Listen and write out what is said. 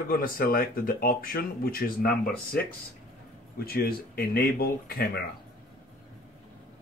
We're going to select the option, which is number 6, which is enable camera.